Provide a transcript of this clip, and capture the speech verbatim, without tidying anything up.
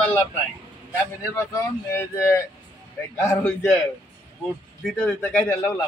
লাভ নাই। আমি নির্বাচন এই যে গার হই যে ভোট দিতে দিতে গাড়ি লাভ।